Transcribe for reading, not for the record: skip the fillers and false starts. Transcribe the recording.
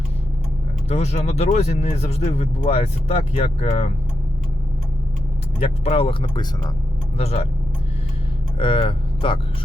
Тому що на дорозі не завжди відбувається так, як в правилах написано. На жаль. Так,